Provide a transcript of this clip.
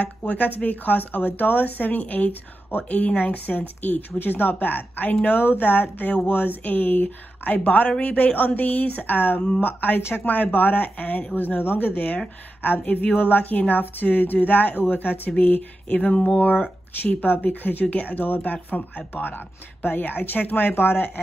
Work out to be a cost of $1.78 or 89 cents each, which is not bad. I know that there was a Ibotta rebate on these. I checked my Ibotta and it was no longer there. If you were lucky enough to do that, it will work out to be even more cheaper because you get $1 back from Ibotta. But yeah, I checked my Ibotta.